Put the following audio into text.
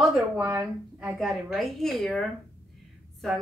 Other one, I got it right here. So I'm